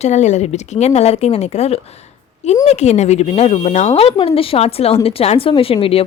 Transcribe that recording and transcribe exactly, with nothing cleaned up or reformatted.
Channel. எல்லோரும் எப்படி இருக்கீங்க? நல்லா இருக்கீங்கன்னு நினைக்கிறேன். இன்றைக்கி என்ன வீடியோ அப்படின்னா, ரொம்ப நாளுக்கு முன்னாடி ஷார்ட்ஸில் வந்து டிரான்ஸ்ஃபர்மேஷன் வீடியோ.